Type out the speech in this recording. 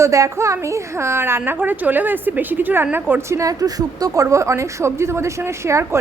তো দেখো আমি রান্নাঘরে চলে এসেছি, বেশি কিছু রান্না করছি না, একটু শুক্তো করবো। অনেক সবজি তোমাদের সঙ্গে শেয়ার।